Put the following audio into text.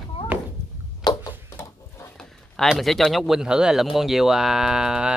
Đây, mình sẽ cho nhóc Huynh thử lụm con diều.